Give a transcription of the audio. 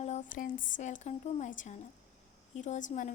Hello friends, welcome to my channel. ఈరోజు మన